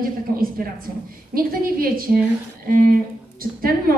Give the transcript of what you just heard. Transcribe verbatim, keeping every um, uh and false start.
Taką inspiracją. Nigdy nie wiecie, czy ten